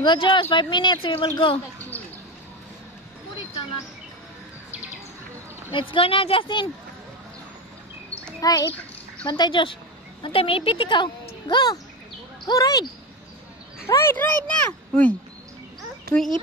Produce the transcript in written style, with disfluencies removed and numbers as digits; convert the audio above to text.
Go, Josh. 5 minutes, we will go. Let's go na, Justin. Hi, bantay, Josh. Bantay, maipit ikaw. Go. Go, ride. Ride, ride na. Uy. Uy.